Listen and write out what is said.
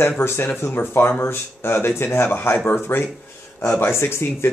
10% of whom are farmers. They tend to have a high birth rate. By 1650.